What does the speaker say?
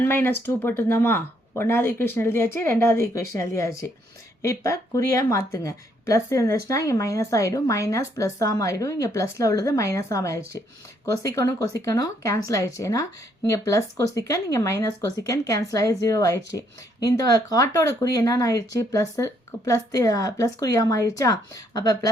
Minus two போட்டிருந்தோமா? ஒன்றாவது equation எழுதியாச்சு, ரெண்டாவது ஈக்குவேஷன் எழுதியாச்சு. இப்போ குறியை மாற்றுங்க. ப்ளஸ் இருந்துச்சுன்னா இங்கே மைனஸ் ஆகிடும், மைனஸ் ப்ளஸ்ஸாக ஆகிடும். இங்கே ப்ளஸில் உள்ளது மைனஸாக ஆயிடுச்சு. கொசிக்கனும் கொசிக்கனும் கேன்சல் ஆயிடுச்சு. ஏன்னா இங்கே ப்ளஸ் கொசிக்கன், இங்கே மைனஸ் கொசிக்கன் கேன்சல் ஆகி ஜீரோ ஆயிடுச்சு. இந்த காட்டோட குறி என்னென்னு ஆயிடுச்சு? Plus plus plus குறியாக மாறிடுச்சா? அப்போ ப்ளஸ்.